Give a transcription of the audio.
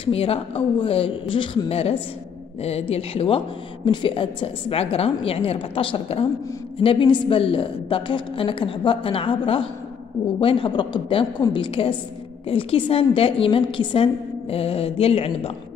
خميره أو جوج خمارات ديال الحلوة من فئة 7 غرام، يعني 14 غرام. هنا بالنسبة للدقيق أنا عابرة وين عبروا قدامكم بالكاس، الكيسان دائما كيسان ديال العنبه.